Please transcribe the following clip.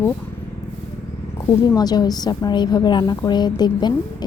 খুবই মজা হয়েছে, আপনারা এইভাবে রান্না করে দেখবেন।